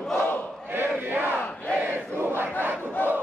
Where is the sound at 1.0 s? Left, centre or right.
Right.